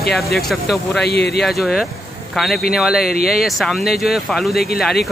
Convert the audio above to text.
कि आप देख सकते हो पूरा ये एरिया जो है खाने पीने वाला एरिया है। ये सामने जो है फालूदे की लारी।